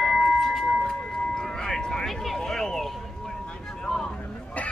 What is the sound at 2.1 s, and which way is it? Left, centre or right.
Vehicle, centre.